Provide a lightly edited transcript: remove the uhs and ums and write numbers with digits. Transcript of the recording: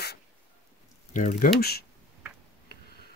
There it goes.